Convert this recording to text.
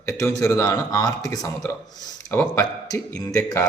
ഏറ്റവും ചെറുതാണ് ആർട്ടിക് സമുദ്രം. അപ്പോൾ പറ്റ് ഇന്ത്യക്കാർ.